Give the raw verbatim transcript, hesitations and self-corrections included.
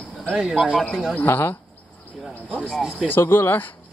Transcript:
Hey, you like nothing ah. Uh huh. So good lah.